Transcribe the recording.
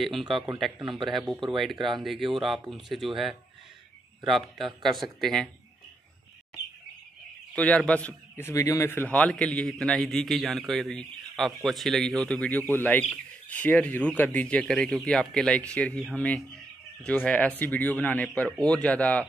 उनका contact number है वो प्रोवाइड करा देंगे और आप उनसे जो है राब्ता कर सकते हैं। तो यार बस इस वीडियो में फ़िलहाल के लिए इतना ही। दी गई जानकारी आपको अच्छी लगी हो तो वीडियो को लाइक शेयर ज़रूर कर दीजिए करें, क्योंकि आपके लाइक शेयर ही हमें जो है ऐसी वीडियो बनाने पर और ज़्यादा।